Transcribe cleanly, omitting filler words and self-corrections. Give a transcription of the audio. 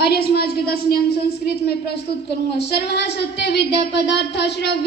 आर्य समाज के 10 नियम संस्कृत में प्रस्तुत करूंगा। सर्वः सत्य विद्या पदार्थ।